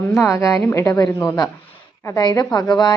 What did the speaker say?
ഒന്നാകാനും ഇടവരുന്നു എന്ന്. അതായത് ഭഗവാൻ.